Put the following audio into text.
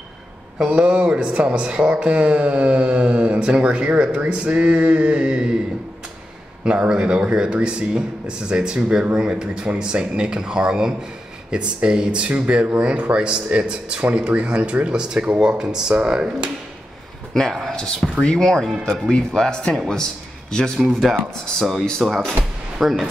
Hello, it is Thomas Hawkins, and we're here at 3C. Not really though, we're here at 3C. This is a two-bedroom at 320 St. Nick in Harlem. It's a two-bedroom priced at $2,300. Let's take a walk inside. Now, just pre-warning, the last tenant was just moved out, so you still have some remnants.